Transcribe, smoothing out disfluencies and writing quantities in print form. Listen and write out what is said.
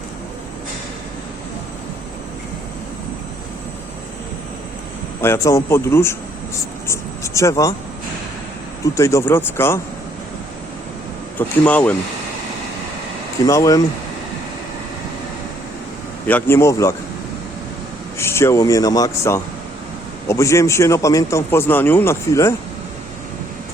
A ja całą podróż z Tczewa tutaj do Wrocka to kimałem. Kimałem jak niemowlak. Ścięło mnie na maksa. Obudziłem się, no pamiętam, w Poznaniu na chwilę.